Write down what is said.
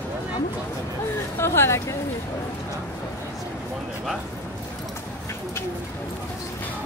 Ojalá que sí.